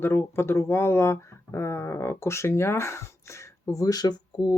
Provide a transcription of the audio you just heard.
Подарувала кошеня вишивку.